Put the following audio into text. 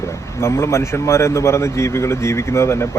നമ്മൾ മനുഷ്യന്മാരെന്ന് പറയുന്ന ജീവികൾ ജീവിക്കുന്നത് തന്നെ.